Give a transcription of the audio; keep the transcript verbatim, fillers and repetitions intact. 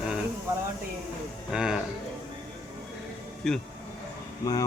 బలం అంటే ఏం లేదు. ఆ. తిను. మా.